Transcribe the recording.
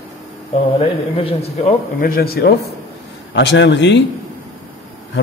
هلاقي ال emergency off، emergency off. عشان الغيه.